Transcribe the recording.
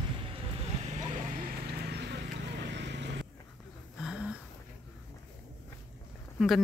Ang ganda.